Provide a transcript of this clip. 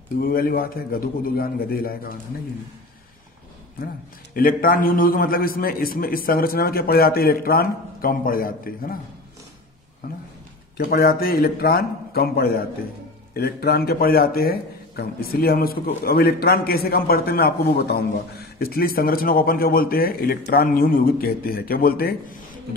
तो वो वाली बात है, गधों को दो ज्ञान गधे हिलाए का है ना, ये है ना। इलेक्ट्रॉन न्यून होगा मतलब इसमें इस संरचना में क्या पड़ जाते हैं, इलेक्ट्रॉन कम पड़ जाते हैं, है ना, है ना। क्या पड़ जाते हैं, इलेक्ट्रॉन कम पड़ जाते हैं, इलेक्ट्रॉन क्या पड़ जाते हैं, कम। इसलिए हम इसको, अब इलेक्ट्रॉन कैसे कम पड़ते हैं मैं आपको वो बताऊंगा। इसलिए संरचना को अपन क्या बोलते हैं, इलेक्ट्रॉन न्यून यौगिक कहते हैं। क्या बोलते हैं?